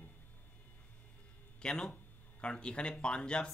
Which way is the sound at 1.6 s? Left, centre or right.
Centre.